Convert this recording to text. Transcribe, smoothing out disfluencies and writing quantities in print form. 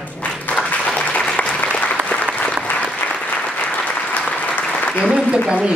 En este camino.